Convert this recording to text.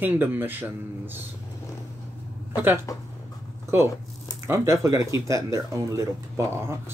Kingdom Missions. Okay. Cool. I'm definitely going to keep that in their own little box.